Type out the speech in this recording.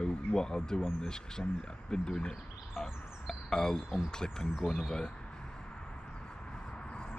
What I'll do on this, because I've been doing it, I'll unclip and go another.